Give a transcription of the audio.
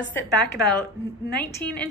Sit back about 19 inches.